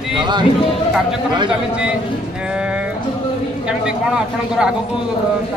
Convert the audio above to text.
ଏଇ ଯେଉଁ କାର୍ଯ୍ୟକ୍ରମ ଚାଲିଛି, କେମିତି କ'ଣ ଆପଣଙ୍କର ଆଗକୁ?